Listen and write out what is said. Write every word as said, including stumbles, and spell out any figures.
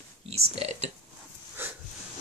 He's dead.